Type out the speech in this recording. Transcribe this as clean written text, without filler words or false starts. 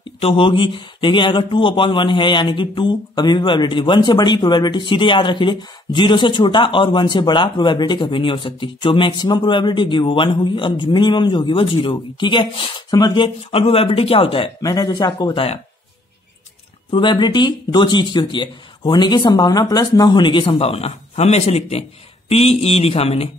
तो होगी, लेकिन अगर 2/1 है यानी कि 2 कभी भी प्रोबेबिलिटी 1 से बड़ी प्रोबेबिलिटी, सीधे याद रखिए, 0 से छोटा और 1 से बड़ा प्रोबेबिलिटी कभी नहीं हो सकती। जो मैक्सिमम प्रोबेबिलिटी होगी वो 1 होगी और मिनिमम जो होगी वो 0 होगी, ठीक है, समझ गए। और प्रोबेबिलिटी क्या होता है, मैंने जैसे आपको बताया, प्रोबेबिलिटी दो चीज की होती है, होने की संभावना प्लस ना होने की संभावना। हम ऐसे लिखते हैं, PE लिखा मैंने।